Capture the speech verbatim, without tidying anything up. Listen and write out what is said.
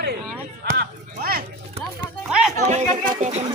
আর। এখন।